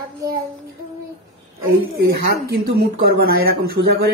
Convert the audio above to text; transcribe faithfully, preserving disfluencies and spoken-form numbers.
এই এই হাত কিন্তু মুট করবা না, এরকম সোজা করে।